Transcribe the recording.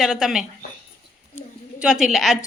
ચલો તમે ચોથી આ.